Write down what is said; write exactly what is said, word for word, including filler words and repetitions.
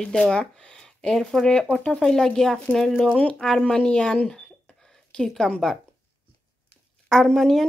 দেওয়া। এরপরে ওটা পাইলা গিয়ে আপনার লং আরমানিয়ান কিউকাম্বার, আরমানিয়ান।